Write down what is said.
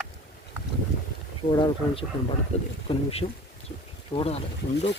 చూడాలి ఫ్రెండ్స్, కనబడుతుంది. ఒక్క నిమిషం చూడాలి, ఉందో.